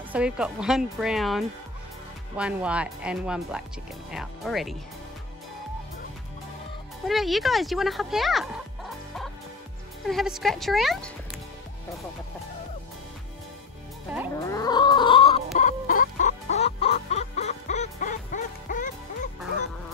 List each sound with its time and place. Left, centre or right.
0.1 s speech: centre
7.1 s speech: centre
10.0 s speech: centre
14.3 s chicken: centre